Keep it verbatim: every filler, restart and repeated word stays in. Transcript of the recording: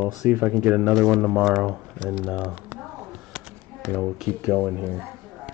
I'll see if I can get another one tomorrow, and uh, you know, we'll keep going here.